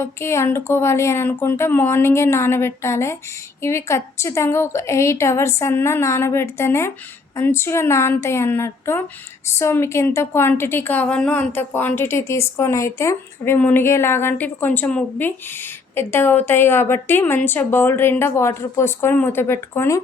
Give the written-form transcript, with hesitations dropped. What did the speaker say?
వండుకోవాలి అని అనుకుంటే మార్నింగే నానబెట్టాలి. ఇవి ఖచ్చితంగా ఒక 8 అవర్స్ అన్నా నానబెడితేనే మంచిగా నానుతాయి అన్నట్టు. సో మీకు ఎంత క్వాంటిటీ కావాలనో అంత క్వాంటిటీ తీసుకొని అయితే అవి మునిగేలాగా, అంటే ఇవి కొంచెం ఉబ్బి పెద్దగా అవుతాయి కాబట్టి మంచిగా బౌల్ నిండా వాటర్ పోసుకొని మూత పెట్టుకొని.